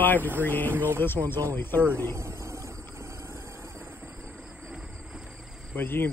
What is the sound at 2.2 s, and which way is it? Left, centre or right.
Cricket, right.